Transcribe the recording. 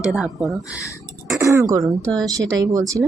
ধাপ করুন। তো সেটাই বলছিল।